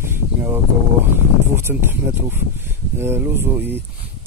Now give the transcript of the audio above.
Miała około 2 cm luzu i